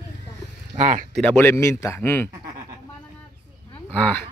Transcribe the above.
Ah, tidak boleh minta.